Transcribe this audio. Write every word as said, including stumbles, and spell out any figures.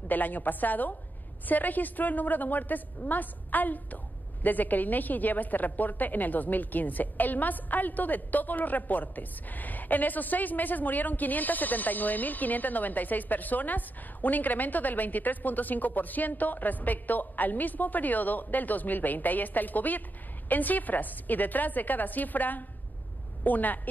Del año pasado, se registró el número de muertes más alto desde que el INEGI lleva este reporte en el dos mil quince, el más alto de todos los reportes. En esos seis meses murieron quinientas setenta y nueve mil quinientas noventa y seis personas, un incremento del veintitrés punto cinco por ciento respecto al mismo periodo del dos mil veinte. Ahí está el COVID en cifras y detrás de cada cifra, una